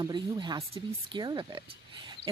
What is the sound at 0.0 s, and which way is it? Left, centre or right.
Speech, centre.